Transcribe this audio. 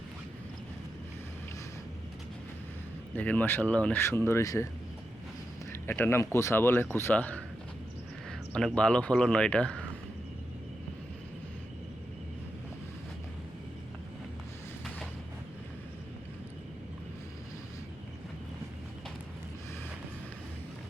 দেখেন মাশাআল্লাহ অনেক সুন্দর হয়েছে। এটার নাম কোসা বলে, কোসা। অনেক ভালো ফলন হয় এটা।